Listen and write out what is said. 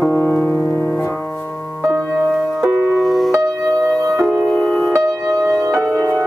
(no speech)